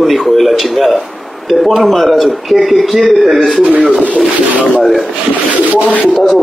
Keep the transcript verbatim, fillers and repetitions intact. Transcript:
Un hijo de la chingada. Te pone un madrazo. ¿Qué, qué, quién de Telesur le digo? Te pone una madre. Te pone un putazo.